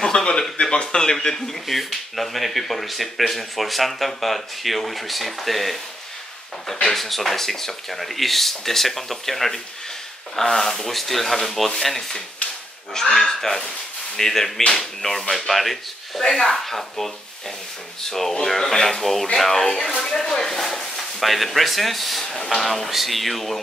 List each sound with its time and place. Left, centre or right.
0.0 s speech: centre
18.5 s speech: centre
21.2 s speech: centre
22.2 s speech: centre
22.6 s speech: centre